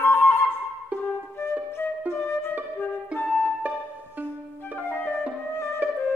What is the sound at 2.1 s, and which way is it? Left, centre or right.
Music, left.